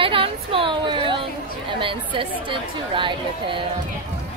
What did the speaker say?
On Smallworld. Emma insisted to ride with him.